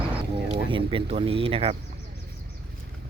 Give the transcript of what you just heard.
โอ้โหเห็นเป็นตัวนี้นะครับ